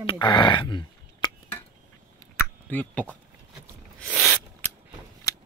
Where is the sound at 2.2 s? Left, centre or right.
Centre.